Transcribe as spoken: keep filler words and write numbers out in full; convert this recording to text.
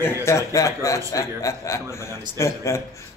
Here, so I keep my girlish figure coming up and down these stairs every day.